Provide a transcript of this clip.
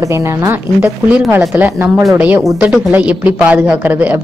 என்னன்னா, இந்த குளிர்காலத்தில் நம்மளுடைய உதடுகளை எப்படி பாதுகாக்கிறது.